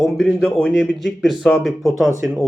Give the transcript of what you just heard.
11'inde oynayabilecek bir sağ bek potansiyelinin.